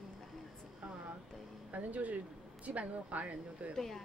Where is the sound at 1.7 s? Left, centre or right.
Right.